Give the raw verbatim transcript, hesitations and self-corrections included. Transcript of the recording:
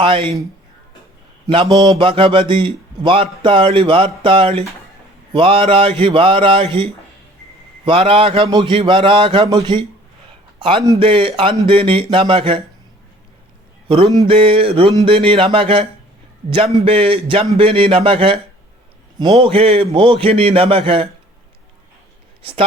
I'm நமோ பகவதி வார்த்தாளி வார்த்தாளி வாராகி வாராகி வராகமுகி வராகமுகி அந்தே அந்தினி நமக, ருந்தே ருந்தினி நமக, ஜம்பே ஜம்பினி நமக, மோகே மோகினி நமக.